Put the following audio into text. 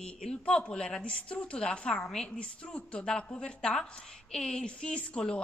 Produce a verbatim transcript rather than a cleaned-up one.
Il popolo era distrutto dalla fame, distrutto dalla povertà e il fisco lo